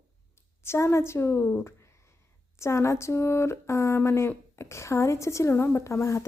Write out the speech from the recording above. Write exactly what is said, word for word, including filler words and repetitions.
চানাচুর। চানাচুর মানে খাওয়ার ইচ্ছে ছিল না, বাট আমার হাতে।